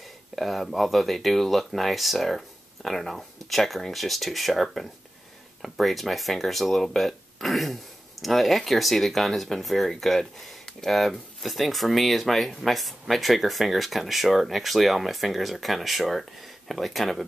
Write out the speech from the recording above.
Although they do look nice, or I don't know, the checkering's just too sharp and abrades my fingers a little bit. The accuracy of the gun has been very good. The thing for me is my trigger finger's kind of short, and actually all my fingers are kind of short. I have like kind of a